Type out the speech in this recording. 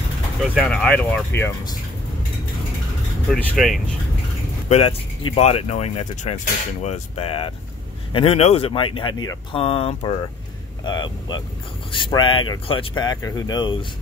Goes down to idle RPMs. Pretty strange. But he bought it knowing that the transmission was bad. And who knows, it might not need a pump or a sprag or clutch pack or who knows.